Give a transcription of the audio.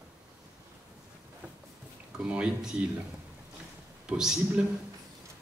Comment est-il possible?